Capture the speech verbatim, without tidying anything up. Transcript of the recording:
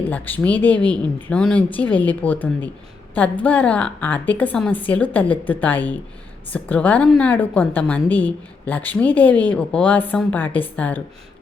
లక్ష్మీదేవి ఇంట్లో నుంచి వెళ్ళిపోతుంది. తద్వారా ఆర్థిక సమస్యలు తలెత్తుతాయి. శుక్రవారం నాడు కొంతమంది లక్ష్మీదేవి ఉపవాసం పాటిస్తారు.